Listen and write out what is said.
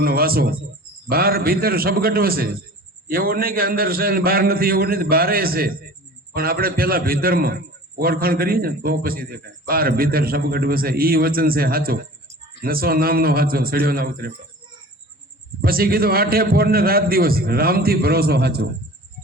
વાસો, બહાર ભીતર સબગટ વસે. એવું નહીં કે અંદર છે ને બહાર નથી, એવું નથી, બહારે છે, પણ આપણે પેલા ભીતરમાં ઓળખાણ કરીએ ને તો પછી દેખાય. બહાર ભીતર સબગટ વસે, ઈ વચન છે સાચો, નશો નામનો સાચો, સડ્યો ના ઉતરે. પછી કીધું આઠે પોર ને રાત દિવસ રામથી ભરોસો સાચો.